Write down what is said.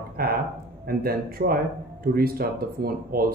App and then try to restart the phone also.